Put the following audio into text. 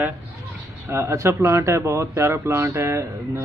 अच्छा प्लांट है, बहुत प्यारा प्लांट है।